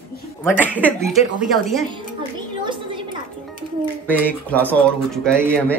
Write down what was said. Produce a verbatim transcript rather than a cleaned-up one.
What बीटेड coffee क्या होती है? अभी रोज तो तुझे बनाती हूँ। पे एक खुलासा और हो चुका है, ये हमें।